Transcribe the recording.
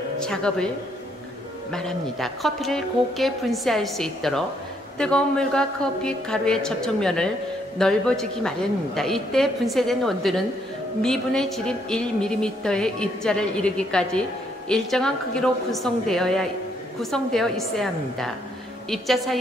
작업을 말합니다. 커피를 곱게 분쇄할 수 있도록 뜨거운 물과 커피 가루의 접촉면을 넓어지기 마련입니다. 이때 분쇄된 원두는 미분의 지름 1mm의 입자를 이르기까지 일정한 크기로 구성되어 있어야 합니다. 입자 사이.